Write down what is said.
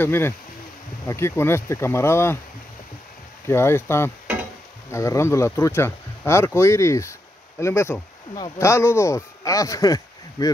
Miren, aquí con este camarada que ahí está agarrando la trucha. Arco iris. Dale un beso. No, pues. Saludos. Miren.